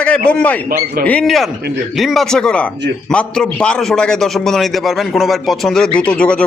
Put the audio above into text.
টাকায় বোম্বাই। 1200 টাকা। Indian. Indian. ডিম বাচ্চা করা। জি। মাত্র 1200 টাকায় দর্শক বন্ধু নিতে পারবেন। কোনোবার পছন্দ হলে দ্রুত যোগাযোগ।